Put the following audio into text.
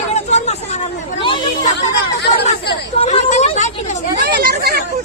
চোর মারছে।